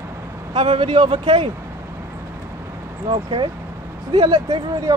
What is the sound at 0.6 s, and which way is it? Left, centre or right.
Speech, right.